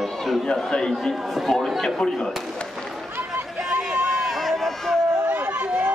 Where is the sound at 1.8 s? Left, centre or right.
Centre.